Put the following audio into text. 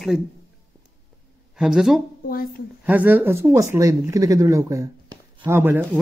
همزة وصل. همزة وصلين اللي كنا كنديروا لها هكايا. ها هما.